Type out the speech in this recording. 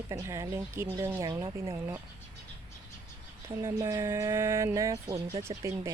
ปัญหาเรื่องกินเรื่องหยังเนาะพี่น้องเนาะ ทรมานหน้าฝนก็จะเป็นแบบ